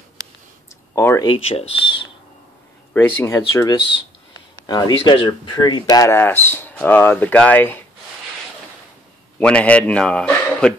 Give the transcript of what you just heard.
RHS Racing Head Service. These guys are pretty badass. The guy went ahead and put